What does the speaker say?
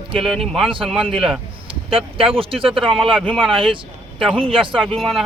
केलं आणि मान सन्मान दिला. त्या त्या गोष्टीचा तर आम्हाला अभिमान आहेच, त्याहून जास्त अभिमान.